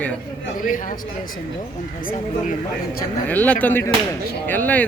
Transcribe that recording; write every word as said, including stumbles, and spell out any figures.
ಇಲ್ಲಿ half sleeves ಒಂದು ಒಂದು ಹೊಸ ಬನಿಯನ್ನು ಒಂದು ಚೆನ್ನಾಗಿ ಎಲ್ಲ ತಂದಿಟ್ಟಿದ್ದಾರೆ, ಎಲ್ಲ ಇದೆ.